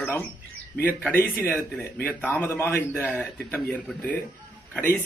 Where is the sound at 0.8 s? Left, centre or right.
Left.